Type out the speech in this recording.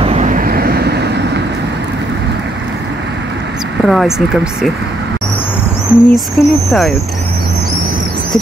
С праздником всех. Низко летают.